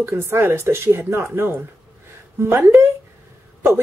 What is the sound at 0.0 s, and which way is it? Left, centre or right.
Speech, right.